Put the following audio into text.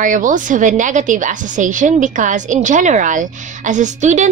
Variables have a negative association because, in general, as a student